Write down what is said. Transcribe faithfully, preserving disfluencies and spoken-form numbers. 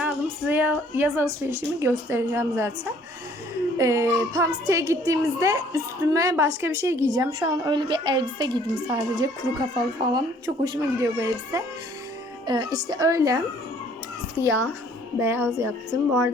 Aldım. Size yaz alışverişimi göstereceğim zaten. Ee, Palm City'ye gittiğimizde üstüme başka bir şey giyeceğim. Şu an öyle bir elbise giydim sadece. Kuru kafalı falan. Çok hoşuma gidiyor bu elbise. Ee, işte öyle. Siyah, beyaz yaptım. Bu arada